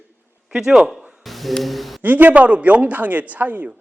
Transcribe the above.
그죠? 네. 이게 바로 명당의 차이요.